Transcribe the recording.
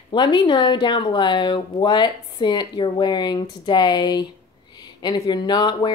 Let me know down below what scent you're wearing today. And if you're not wearing